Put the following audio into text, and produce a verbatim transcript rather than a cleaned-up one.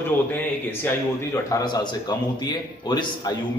जो होते हैं, एक ऐसी आयु होती है जो अठारह साल से कम होती है और इस आयु में।